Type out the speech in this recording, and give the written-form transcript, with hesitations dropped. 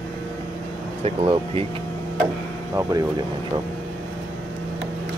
Take a little peek. Nobody will get me in trouble.